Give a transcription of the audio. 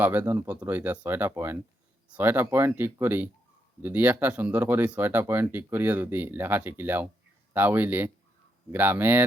আবেদনপত্র এটা ছয়টা পয়েন্ট, ছয়টা পয়েন্ট ঠিক করি যদি একটা সুন্দর করি ছয়টা পয়েন্ট ঠিক করিয়া যদি লেখা শিখিলাও, তা হইলে গ্রামের।